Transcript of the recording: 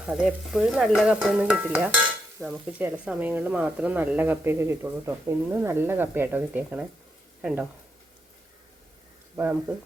അത് എപ്പോഴും നല്ല കപ്പയൊന്നും കിട്ടില്ല, നമുക്ക് ചില സമയങ്ങളിൽ മാത്രം നല്ല കപ്പയൊക്കെ കിട്ടുള്ളൂ കേട്ടോ. ഇന്ന് നല്ല കപ്പയാട്ടോ കിട്ടിയേക്കണേ, കണ്ടോ. അപ്പോൾ നമുക്ക്